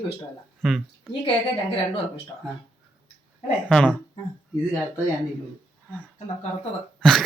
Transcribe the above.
ഇഷ്ടമല്ല. ഈ കേക്ക് ഞങ്ങൾക്ക് രണ്ടുപേർക്കും ഇഷ്ടമാണ്, അല്ലേ? ആണോ? ഇത് കറുത്തത് ഞാൻ തിന്നുള്ളൂ. കണ്ടോ, കറുത്തത്.